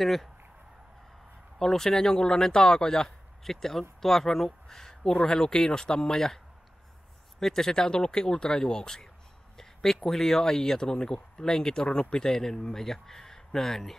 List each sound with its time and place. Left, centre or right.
0.0 s speech: centre
1.6 s speech: centre
9.6 s a sound: centre
10.0 s speech: centre